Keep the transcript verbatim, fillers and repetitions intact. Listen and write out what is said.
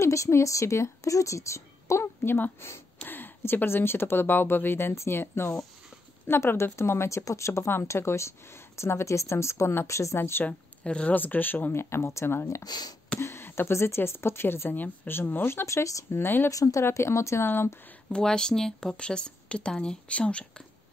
Moglibyśmy je z siebie wyrzucić. Pum, nie ma. Wiecie, bardzo mi się to podobało, bo ewidentnie, no, naprawdę w tym momencie potrzebowałam czegoś, co nawet jestem skłonna przyznać, że rozgrzeszyło mnie emocjonalnie. Ta pozycja jest potwierdzeniem, że można przejść najlepszą terapię emocjonalną właśnie poprzez czytanie książek.